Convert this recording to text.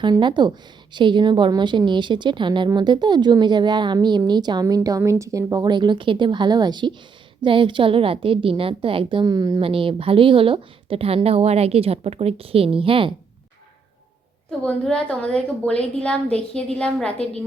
ঠান্ডা তো সেই জন্য বড়মশাই নিয়ে এসেছে, ঠান্ডার মধ্যে তো জমে যাবে। আর আমি এমনিই চাউমিন টাউমিন চিকেন পকোড়া এগুলো খেতে ভালোবাসি। যাই হোক চলো, রাতের ডিনার তো একদম মানে ভালোই হলো। তো ঠান্ডা হওয়ার আগে ঝটপট করে খেয়ে নিই। হ্যাঁ, তো বন্ধুরা তোমাদেরকে বলেই দিলাম, দেখিয়ে দিলাম রাতের ডিনার।